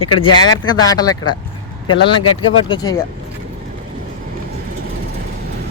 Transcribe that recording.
ఇక్కడ జాగ్రత్తగా దాటాలి. ఇక్కడ పిల్లల్ని గట్టిగా పట్టుకొచ్చేయ.